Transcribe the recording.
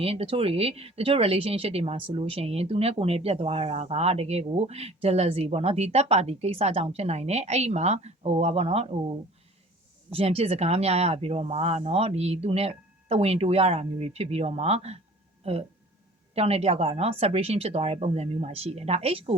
တချို့တွေတချို့ relationship တွေမှာဆိုလို့ရှိရင်သူနဲ့ကိုယ်နဲ့ပြတ်သွားတာကတကယ်ကို jealousy ပေါ့နော်ဒီ third party ကိစ္စကြောင့်ဖြစ်နိုင်တယ်အဲ့ဒီမှာဟိုဟာပေါ့နော်ဟိုရန်ဖြစ်စကားများရပြီးတော့မှနော်ဒီသူနဲ့သဝန်တိုရတာမျိုးတွေဖြစ်ပြီးတော့မှအဲတယောက်နဲ့တယောက်ကနော် separation ဖြစ်သွားတဲ့ပုံစံမျိုးမှာရှိတယ်ဒါ ex ကို။